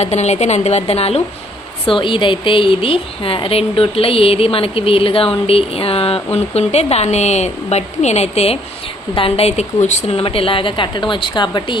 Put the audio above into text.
వర్ధనాలు అయితే నందివర్ధనాలు. సో ఇదైతే ఇది రెండుట్లో ఏది మనకి వీలుగా ఉండి అనుకుంటే దాన్ని బట్టి నేనైతే దండ అయితే కూర్చున్నాను అనమాట. ఇలాగ కట్టడం వచ్చు కాబట్టి.